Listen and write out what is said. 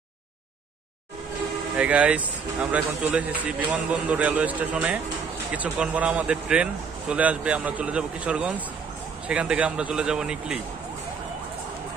Hey guys, আমরা এখন চলে এসেছি বিমানবন্দর রেলওয়ে স্টেশনে। কিছুক্ষণ পর আমাদের ট্রেন চলে আসবে, আমরা চলে যাব কিশোরগঞ্জ, সেখান থেকে আমরা চলে যাব নিকলি।